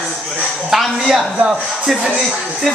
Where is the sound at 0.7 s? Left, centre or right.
Centre.